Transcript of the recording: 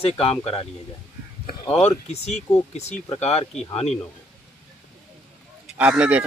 से काम करा लिया जाए और किसी को किसी प्रकार की हानि न हो। आपने देखा।